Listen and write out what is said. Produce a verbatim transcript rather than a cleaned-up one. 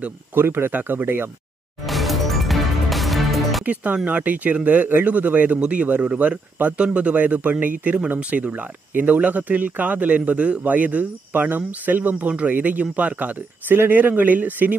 குறிப்பிடத்தக்க விடயம். பாகிஸ்தான் நாட்டைச் சேர்ந்த எழுபது வயது முதியவர் ஒருவர் பத்தொன்பது வயது பெண்ணை திருமணம் செய்துள்ளார். இந்த உலகத்தில் காதல் என்பது வயது, பணம், செல்வம் போன்ற எதையும் பார்க்காது. சில நேரங்களில் சினிமா.